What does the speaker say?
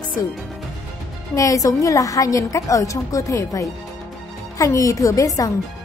Sự. Nghe giống như là hai nhân cách ở trong cơ thể vậy. Thanh Y thừa biết rằng.